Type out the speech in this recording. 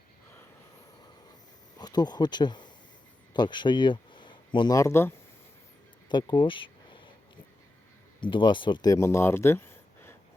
Хто хоче, так, ще є монарда також. Два сорти монарди.